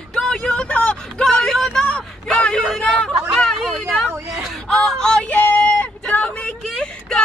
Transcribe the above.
Go Yunho! Go Yunho! Go Yunho! Go Yunho! Oh yeah! Go Mickey! Go.